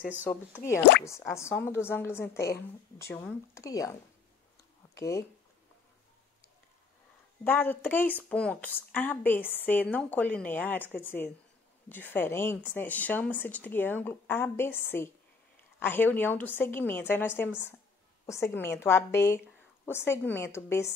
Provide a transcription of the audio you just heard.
Sobre triângulos, a soma dos ângulos internos de um triângulo, ok? Dado três pontos ABC não colineares, quer dizer, diferentes, né? Chama-se de triângulo ABC. A reunião dos segmentos. Aí nós temos o segmento AB, o segmento BC.